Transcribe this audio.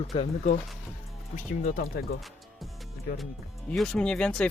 My go puścimy do tamtego zbiornika. Już mniej więcej.